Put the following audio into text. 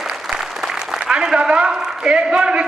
आणि दादा, एक दोन.